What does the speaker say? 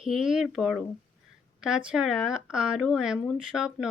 ঢের বড়। তাছাড়া আরও এমন সব।